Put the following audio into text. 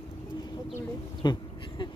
Ulit.